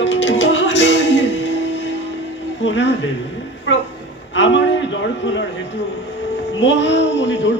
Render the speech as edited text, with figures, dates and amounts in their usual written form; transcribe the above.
শুনা দেৱী, আমাৰ এই দৰ্শনৰ হেতু মহামুনি।